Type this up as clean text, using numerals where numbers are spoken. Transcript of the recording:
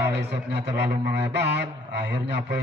Resepnya terlalu melebar, akhirnya poin.